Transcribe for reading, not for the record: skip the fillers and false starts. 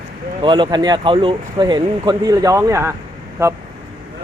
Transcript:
เพราะว่ารถคันนี้เขารู้เขาเห็นคนที่ระยองเนี่ยฮะครับ